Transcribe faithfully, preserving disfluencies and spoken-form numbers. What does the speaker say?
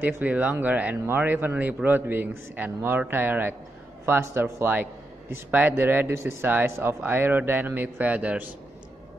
Relatively longer and more evenly broad wings and more direct, faster flight, despite the reduced size of aerodynamic feathers.